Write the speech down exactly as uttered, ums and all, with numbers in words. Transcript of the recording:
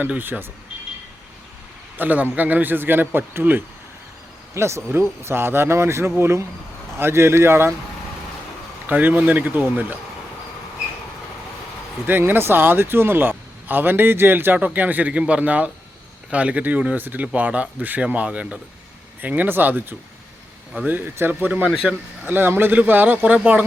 എന്റെ വിശ്വാസം. അല്ല, നമുക്കങ്ങനെ വിശ്വസിക്കാനേ പറ്റുള്ളൂ. അല്ല, സ- ഒരു സാധാരണ മനുഷ്യന് പോലും ആ ജയിലിൽ ചാടാൻ കഴിയുമെന്ന് എനിക്ക് തോന്നുന്നില്ല. ഇതെങ്ങനെ സാധിച്ചു എന്നുള്ള അവന്റെ ഈ ജയിൽ ചാട്ടമൊക്കെയാണ് ശരിക്കും പറഞ്ഞാൽ കാലിക്കറ്റ് യൂണിവേഴ്സിറ്റിയിൽ പാഠ വിഷയമാകേണ്ടത്. എങ്ങനെ സാധിച്ചു? അത് ചിലപ്പോൾ ഒരു മനുഷ്യൻ അല്ല, നമ്മളിതിൽ വേറെ കുറേ പാഠങ്ങൾ.